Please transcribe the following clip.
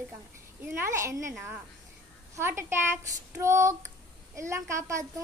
இருக்காங்க. இதனால என்னன்னா heart attack, stroke எல்லாம் காப்பாற்றும்.